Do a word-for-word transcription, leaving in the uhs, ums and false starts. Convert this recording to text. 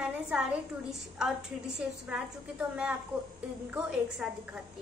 मैंने सारे to D और three D shapes बना चुकी, तो मैं आपको इनको एक साथ दिखाती हूँ।